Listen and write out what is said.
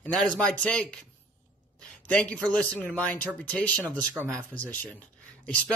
And that is my take. Thank you for listening to my interpretation of the Scrumhalf position. A